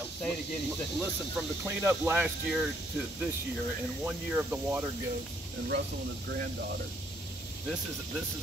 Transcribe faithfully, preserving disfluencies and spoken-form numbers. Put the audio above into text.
Say it again. He said. Listen, from the cleanup last year to this year, and one year of the water goats and Russell and his granddaughter, this is this is.